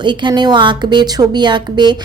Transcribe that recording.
এখানেও আঁকবে, ছবি আঁকবে।